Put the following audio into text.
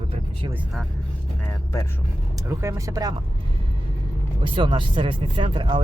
Ви переключились на першу. Рухаємося прямо. Ось наш сервісний центр, але.